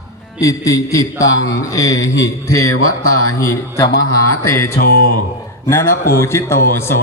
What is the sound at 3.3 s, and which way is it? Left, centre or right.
Speech, centre.